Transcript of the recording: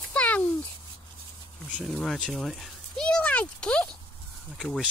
Found. I'm seeing the writing on it. Do you like it? Like a whiskey.